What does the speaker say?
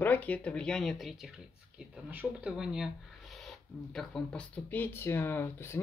Браке это влияние третьих лиц, какие-то нашептывания, как вам поступить. То есть они